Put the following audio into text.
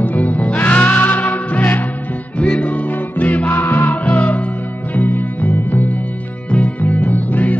I don't care people think about us. Please.